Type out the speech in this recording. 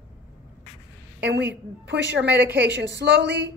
And we push our medication slowly.